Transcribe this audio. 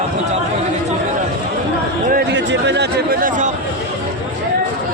এদিকে চেপে যা, চেপে যা সব।